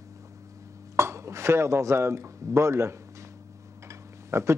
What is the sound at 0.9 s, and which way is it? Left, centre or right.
Speech, right.